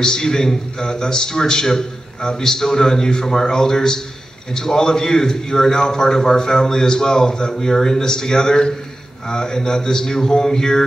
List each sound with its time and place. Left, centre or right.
0.0 s a man's voice: left